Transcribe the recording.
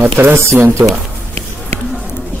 Waa transient waa.